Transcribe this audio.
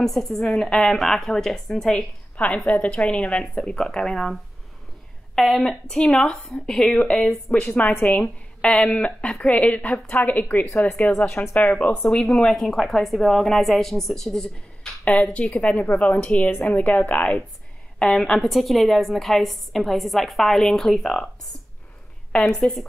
Citizen archaeologists and take part in further training events that we've got going on. Team North, which is my team, have targeted groups where the skills are transferable. So we've been working quite closely with organisations such as the Duke of Edinburgh Volunteers and the Girl Guides, and particularly those on the coast in places like Filey and Cleethorpes. So this is